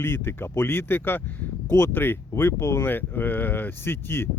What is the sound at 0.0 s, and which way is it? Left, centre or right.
Speech, left.